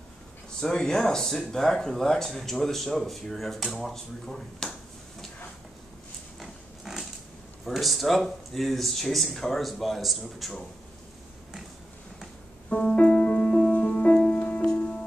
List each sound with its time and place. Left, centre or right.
0.6 s speech: centre
6.4 s pig: centre
7.6 s speech: centre
12.6 s music: centre
14.3 s music: left
14.6 s music: centre